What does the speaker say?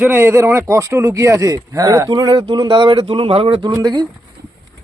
এদের অনেক কষ্ট লুকিয়ে আছে। হ্যাঁ। এটা তুলুন, এটা তুলুন দাদা ভাই, এটা তুলুন, ভালো করে তুলুন দেখি।